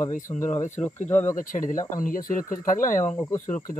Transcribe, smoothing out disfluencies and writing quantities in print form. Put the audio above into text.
সুন্দরভাবে সুরক্ষিতভাবে ওকে ছেড়ে দিলাম। আমি নিজে সুরক্ষিত থাকলাম এবং ওকেও সুরক্ষিত।